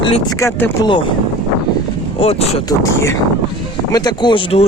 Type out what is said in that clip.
Людське тепло. От що тут є. Ми також дуже.